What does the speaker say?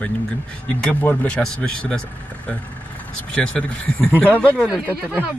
ግን ይገባዋል ብለሽ አስበሽ ስለ speech አያስፈልግም። በል በል ቀጥል።